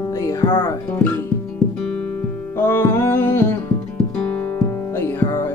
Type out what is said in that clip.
Let your heart beat. Oh, let your heart.